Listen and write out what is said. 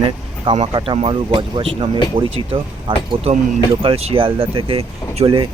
কামাকাটা মারু বজবজ নামে পরিচিত। আর প্রথম লোকাল শিয়ালদা থেকে চলে।